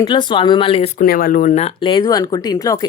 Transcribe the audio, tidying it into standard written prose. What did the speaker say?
ఇంట్లో స్వామి మాల వేసుకునే వాళ్ళు ఉన్నా, లేదు అనుకుంటే ఇంట్లో ఒక